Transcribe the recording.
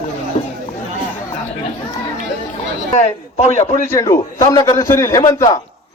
पाहूया पुढील चेंडू, सामना करते सुनील हेमंतचा.